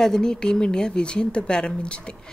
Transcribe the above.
ఏడాదిని team India విజయంతో ప్రారంభించింది.